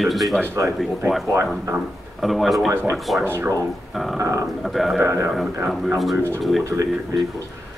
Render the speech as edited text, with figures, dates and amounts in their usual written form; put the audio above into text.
Legislate or be quite otherwise be quite strong about our move towards electric vehicles.